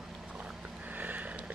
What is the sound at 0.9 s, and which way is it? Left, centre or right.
Sniff, right.